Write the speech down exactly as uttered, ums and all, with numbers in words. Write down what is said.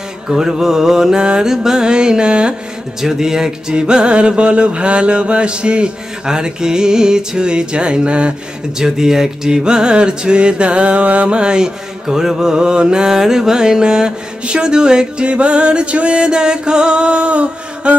করবো না আর বায়না। যদি একটিবার বলো ভালোবাসি, আর কিছুই চাই না। যদি একটিবার ছুঁয়ে দাও আমায়, করবো না আর বায়না। শুধু একটিবার ছুঁয়ে দেখো।